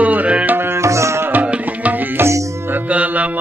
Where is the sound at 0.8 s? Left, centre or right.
Right.